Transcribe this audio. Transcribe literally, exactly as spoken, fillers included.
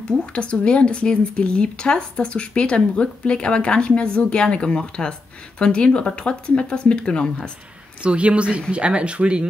Buch, das du während des Lesens geliebt hast, das du später im Rückblick aber gar nicht mehr so gerne gemocht hast, von dem du aber trotzdem etwas mitgenommen hast. So, hier muss ich mich einmal entschuldigen.